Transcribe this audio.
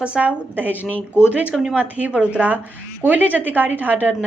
ફસાયો. દહેજની ગોદરેજ કંપનીમાંથી વડોદરા કોયલી જતી ગાડી ઢાઢર.